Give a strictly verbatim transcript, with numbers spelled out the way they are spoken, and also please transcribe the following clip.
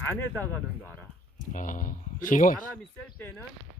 안에다가는 놔라. 아, 지금 그리고 바람이 셀 때는.